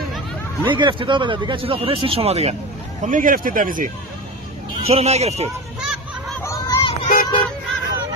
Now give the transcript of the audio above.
می‌گرفتید بده دیگه چیزا خود نیستید شما دیگه. خب می‌گرفتید دمیزی. چرا نگرفتید؟